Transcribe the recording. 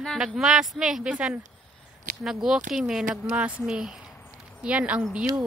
Nagmas me, bisan nagwalking me, nagmas me. Yan ang view.